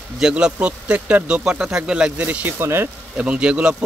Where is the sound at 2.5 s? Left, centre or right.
Right.